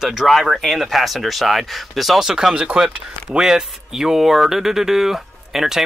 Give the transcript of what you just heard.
The driver and the passenger side. This also comes equipped with your entertainment.